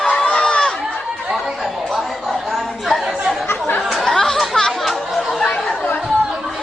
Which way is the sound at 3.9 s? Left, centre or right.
Centre.